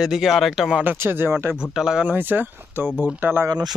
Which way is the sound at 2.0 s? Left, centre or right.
Right.